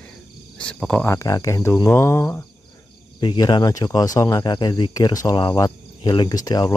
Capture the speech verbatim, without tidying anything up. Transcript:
Pokok akeh-akeh ndonga, pikiran aja kosong, akeh-akeh zikir, sholawat, eling Gusti Allah.